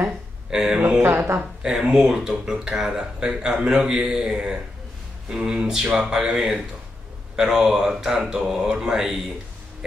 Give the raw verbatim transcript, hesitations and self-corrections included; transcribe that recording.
È, mo- Bloccata. È molto bloccata, per- a meno che non si va a pagamento, però tanto ormai.